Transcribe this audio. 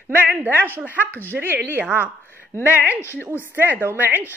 ما عندهاش الحق تجري عليها، ما عندش الأستاذة وما عندش.